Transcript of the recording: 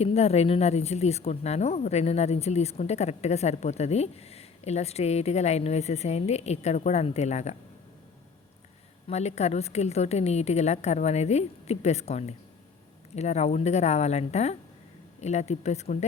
కింద 2.5 ఇంచులు తీసుకుంటున్నాను. 2.5 ఇంచులు తీసుకుంటే కరెక్ట్గా సరిపోతుంది. ఇలా స్ట్రైట్గా లైన్ వేసేసేయండి. ఇక్కడ కూడా అంతేలాగా. మళ్ళీ కర్వ్ స్కేల్ తోటి నీట్గా ఇలా కర్వ్ అనేది తిప్పేసుకోండి. ఇలా రౌండ్గా రావాలంట. ఇలా తిప్పేసుకుంటే.